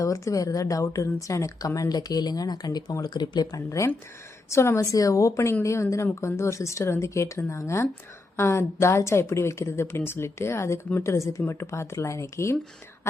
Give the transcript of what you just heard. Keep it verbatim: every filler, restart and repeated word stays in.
தவிர்த்து வேறு ஏதாவது டவுட் இருந்துச்சுன்னா எனக்கு கமெண்டில் கேளுங்க, நான் கண்டிப்பாக உங்களுக்கு ரிப்ளை பண்ணுறேன். ஸோ நம்ம ஓப்பனிங்லேயே வந்து நமக்கு வந்து ஒரு சிஸ்டர் வந்து கேட்டிருந்தாங்க, தால்ச்சா எப்படி வைக்கிறது அப்படின்னு சொல்லிட்டு. அதுக்கு மட்டும் ரெசிபி மட்டும் பார்த்துடலாம் இன்னைக்கு.